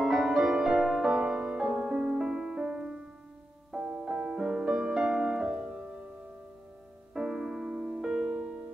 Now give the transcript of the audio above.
(no speech)